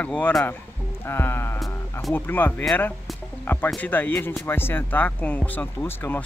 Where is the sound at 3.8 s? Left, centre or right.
Centre.